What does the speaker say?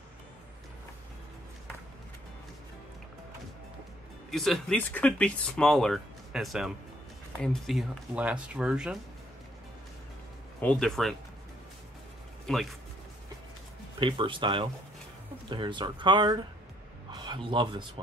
These could be smaller, SM. And the last version. Whole different, like, paper style. There's our card. Oh, I love this one.